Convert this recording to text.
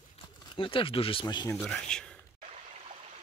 Вони теж дуже смачні, до речі.